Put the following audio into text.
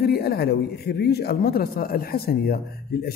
العلوي خريج المدرسة الحسنية.